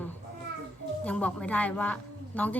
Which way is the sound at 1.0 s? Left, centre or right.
Centre.